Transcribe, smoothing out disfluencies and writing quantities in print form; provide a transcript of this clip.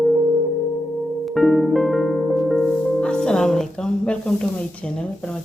அஸ்ஸலாமு அலைக்கும், welcome to my channel. இப்போ நம்ம